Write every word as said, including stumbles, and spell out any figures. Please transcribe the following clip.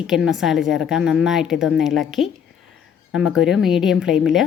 Chicken masala ചേർക്കാം. നന്നായിട്ട് ഇതൊന്ന് ഇളക്കി നമുക്കൊരു മീഡിയം ഫ്ലെയിമിൽ.